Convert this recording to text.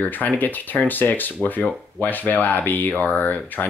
You're trying to get to turn 6 with your Westvale Abbey, or trying